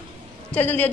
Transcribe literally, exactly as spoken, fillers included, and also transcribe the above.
चल जल्दी।